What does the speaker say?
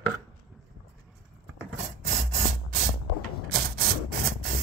(no speech)